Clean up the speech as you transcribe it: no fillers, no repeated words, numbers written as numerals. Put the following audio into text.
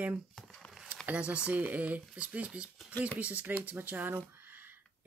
And as I say, please be subscribed to my channel.